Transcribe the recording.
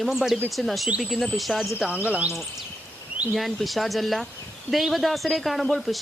നിയമം പഠിപ്പിച്ച് നശിപ്പിക്കുന്ന പിശാച് താങ്കളാണോ? ഞാൻ പിശാചല്ല. ദൈവദാസരെ കാണുമ്പോൾ.